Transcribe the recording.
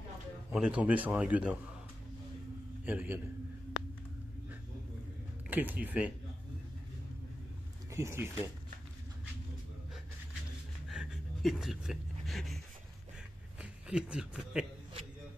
On est tombé sur un gueudin. Regarde, regarde. Qu'est-ce que tu fais? Qu'est-ce que tu fais? Qu'est-ce que tu fais? Qu'est-ce que tu fais?